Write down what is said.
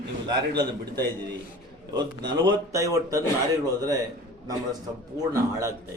ನೀವು ಲಾರಿಗಳನ್ನು ಬಿಡ್ತಾ ಇದ್ದೀರಿ. ಇವತ್ತು 40-50 ಟನ್ ಲಾರಿಗಳು ಹೋದರೆ ನಮ್ಮ ಸಂಪೂರ್ಣ ಹಾಳಾಗ್ತಾ ಇದೆ.